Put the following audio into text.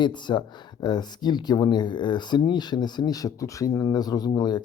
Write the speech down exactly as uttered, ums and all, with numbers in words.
Е, Скільки вони е, сильніші, не сильніші, тут ще й не зрозуміло, як.